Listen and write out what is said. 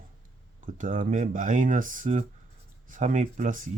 그 다음에 마이너스 3a 플러스.